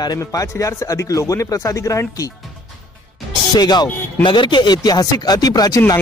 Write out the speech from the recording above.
में 5000 से अधिक लोगों ने प्रसादी ग्रहण की। सेगांव नगर के ऐतिहासिक अति प्राचीन।